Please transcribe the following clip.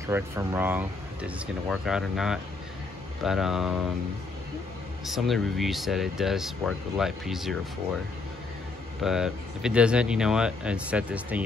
Correct from wrong, if this is gonna work out or not. But some of the reviews said it does work with LiFePO4. But if it doesn't, you know what? I set this thing.